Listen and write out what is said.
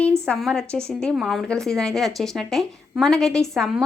Summer వచ్చేసింది, మామిడికాయల season అయితే వచ్చేసినట్టే. మనకైతే ఈ సమ్మర్.